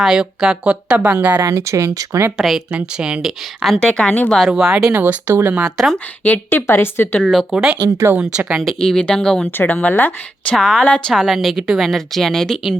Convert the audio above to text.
ఆ యొక్క కొత్త బంగారాన్ని చేయించుకునే ప్రయత్నం చేయండి. అంతేకాని వారు వాడిన వస్తువులు మాత్రం ఎట్టి పరిస్థితుల్లో కూడా ఇంట్లో ఉంచకండి. ఈ విధంగా ఉంచడం వల్ల చాలా చాలా నెగిటివ్ ఎనర్జీ అనేది.